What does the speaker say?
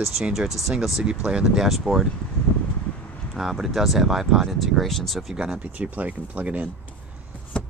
Changer. It's a single CD player in the dashboard, but it does have iPod integration, so if you've got an MP3 player, you can plug it in.